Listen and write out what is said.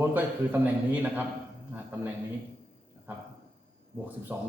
โวลต์ก็คือตำแหน่งนี้นะครับตำแหน่งนี้นะครับ บวก 12